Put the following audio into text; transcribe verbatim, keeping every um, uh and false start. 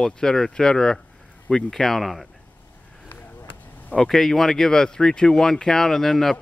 Et cetera, et cetera. We can count on it. Okay, you want to give a three, two, one count and then uh,